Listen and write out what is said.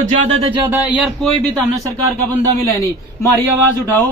ज्यादा से ज्यादा यार कोई भी तो हमने सरकार का बंदा मिला नहीं, हमारी आवाज उठाओ।